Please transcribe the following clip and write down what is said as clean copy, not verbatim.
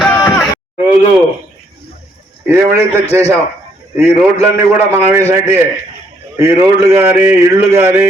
రోజు ఏమైతే చేశాం, ఈ రోడ్లన్నీ కూడా మనం వేసినట్టే. ఈ రోడ్లు కానీ ఇళ్ళు కానీ.